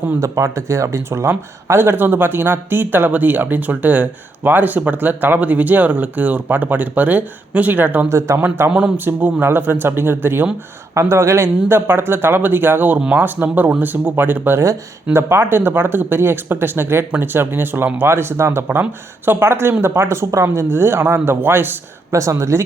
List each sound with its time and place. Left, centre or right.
0.1 s speech: right
14.6 s speech: right
22.1 s speech: right